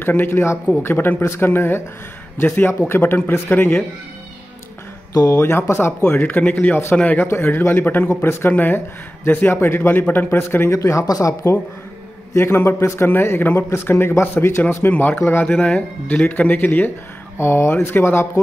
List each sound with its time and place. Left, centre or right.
0.0 s speech: left
5.4 s speech: left
6.2 s speech: left
10.7 s speech: left
12.4 s speech: left
15.4 s speech: centre; by 18.4 s left